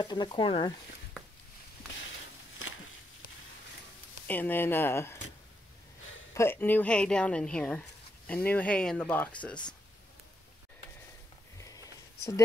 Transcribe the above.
Up in the corner. And then put new hay down in here and new hay in the boxes. So